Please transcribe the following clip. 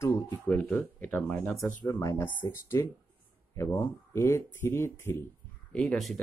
Two equal to, এটা minus আসবে, -16 এবং A33 এই রাশিটা।